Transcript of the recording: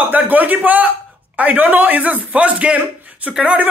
That goalkeeper, I don't know, is his first game, so cannot even.